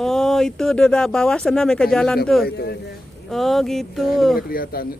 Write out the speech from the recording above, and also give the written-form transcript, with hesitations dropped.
Oh, itu di bawah sana mereka jalan tuh. Oh, gitu. Nah, ini kelihatan.